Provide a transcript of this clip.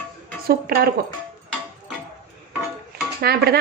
சூப்பராக இருக்கும். நான் இப்படி தான்.